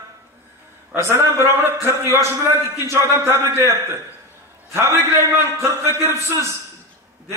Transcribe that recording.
Masalan, birovni 40 yoshi bilan ikkinchi odam tabriklayapti. Tabriklayman, 40 ga kiribsiz.